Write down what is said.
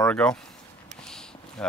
Ago.